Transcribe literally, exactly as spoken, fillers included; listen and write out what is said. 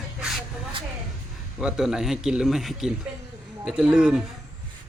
ว่าตัวไหนให้กินหรือไม่ให้กิน เดี๋ยวจะลืม